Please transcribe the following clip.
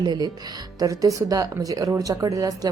आहेत. तर ते सुद्धा म्हणजे रोडच्या कडेला असल्या.